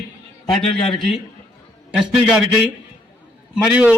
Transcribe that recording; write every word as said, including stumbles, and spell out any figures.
పాటిల్ గారికి, ఎస్పీ గారికి మరియు.